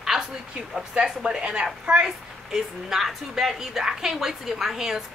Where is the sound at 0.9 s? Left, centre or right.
Centre.